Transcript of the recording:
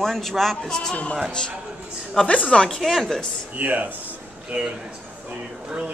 One drop is too much. Oh, this is on canvas. Yes. The early.